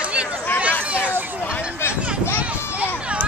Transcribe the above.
Let's go, Braves. Let's go.